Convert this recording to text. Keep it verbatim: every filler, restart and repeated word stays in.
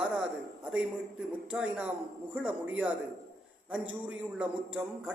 வாராது, அதை மீட்டு முற்றாய் நாம் முகிழ முடியாது. நஞ்சூறியுள்ள முற்றம்.